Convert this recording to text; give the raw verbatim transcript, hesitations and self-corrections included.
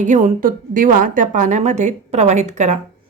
घेऊन तो दिवा त्या पाण्यामध्ये प्रवाहित करा.